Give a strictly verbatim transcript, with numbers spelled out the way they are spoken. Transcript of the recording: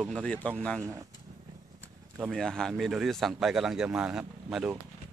มครับที่จะต้องนั่งครับ ก็มีอาหารเมนูที่สั่งไปกำลังจะมานะครับ มาดู